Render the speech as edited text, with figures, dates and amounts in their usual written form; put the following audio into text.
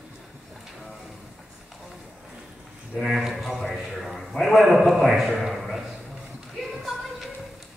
Then I have a Popeye shirt on. Why do I have a Popeye shirt on, Russ? You have a Popeye shirt?